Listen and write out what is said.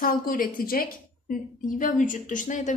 Salgı üretecek ya vücut dışına ya da